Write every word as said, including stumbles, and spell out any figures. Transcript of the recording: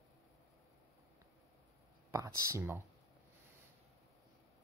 霸气猫。